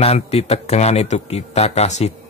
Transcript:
Nanti tegangan itu kita kasih.